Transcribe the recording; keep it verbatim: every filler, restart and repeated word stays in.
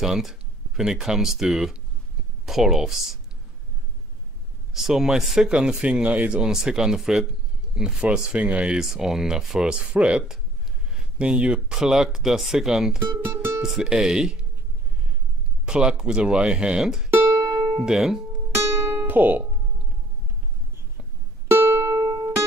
When it comes to pull-offs. So my second finger is on second fret, and first finger is on the first fret. Then you pluck the second, this is A, pluck with the right hand, then pull.